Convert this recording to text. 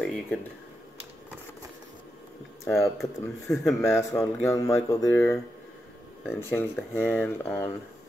You could put the mask on young Michael there, and change the hand on.